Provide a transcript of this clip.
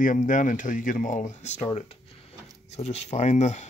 Them down until you get them all started. So just find the